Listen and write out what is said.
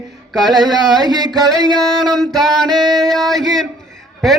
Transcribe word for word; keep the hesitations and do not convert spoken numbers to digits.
கலையாகி கலைஞானம் தானேயாகி.